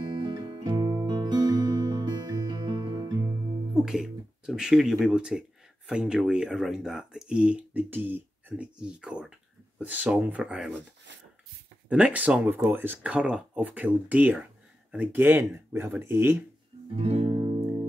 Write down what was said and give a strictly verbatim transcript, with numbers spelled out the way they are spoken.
Okay, so I'm sure you'll be able to find your way around that, the A, the D and the E chord with Song for Ireland. The next song we've got is Curragh of Kildare, and again we have an A,